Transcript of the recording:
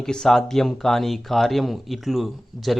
సాధ్యం కాని కార్యము ఇట్లు.